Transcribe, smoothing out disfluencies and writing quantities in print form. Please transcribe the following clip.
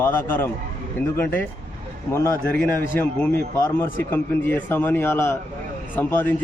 బాధాకరం. ఎందుకంటే మొన్న జరిగిన విషయం, భూమి ఫార్మసీ కంపెనీ చేస్తామని అలా సంపాదించి.